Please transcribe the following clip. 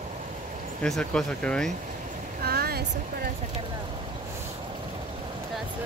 Esa cosa que ve ahí. Ah, eso es para sacar la basura.